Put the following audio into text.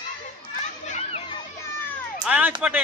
Ayansh Patel.